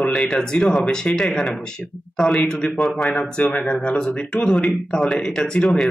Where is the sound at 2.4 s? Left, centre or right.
Centre.